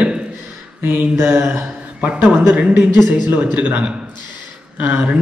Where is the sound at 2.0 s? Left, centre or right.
Right.